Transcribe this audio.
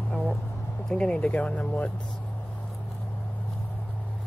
I think I need to go in them woods.